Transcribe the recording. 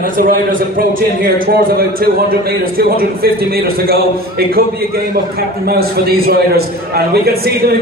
As the riders approach in here towards about 200 metres, 250 metres to go, it could be a game of cat and mouse for these riders, and we can see them.